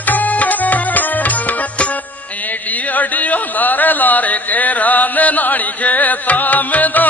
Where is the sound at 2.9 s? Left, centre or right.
Left.